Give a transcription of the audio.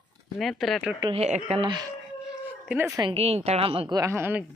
ᱱᱮ ᱛᱚᱨᱟ ᱴᱳᱴᱳ ᱦᱮᱡ ᱟᱠᱟᱱᱟ᱾ ᱛᱤᱱᱟᱹᱜ ᱥᱟᱺᱜᱤᱧ ᱛᱟᱲᱟᱢ ᱟᱹᱜᱩᱣᱟᱜ ᱦᱚᱸ ᱩᱱᱤ᱾